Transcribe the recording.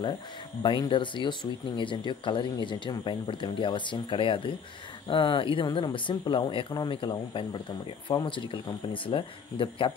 பைண்டர்ஸையோ sweetening ஏஜென்ட்டையோ colouring ஏஜென்ட்டையோ நம்ம பயன்படுத்த வேண்டிய அவசியம் கிடையாது. இது வந்து நம்ம சிம்பிளாகவும் எக்கனாமிக்கலாகவும் பயன்படுத்த முடியும். ஃபார்மசூட்டிக்கல் கம்பெனிஸில் இந்த.